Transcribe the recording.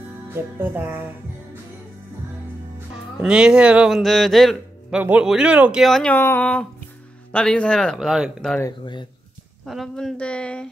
예쁘다. 안녕히 계세요, 여러분들. 내일 뭐 일요일에 올게요. 안녕. 나를 인사해라. 나를 그거 해. 여러분들.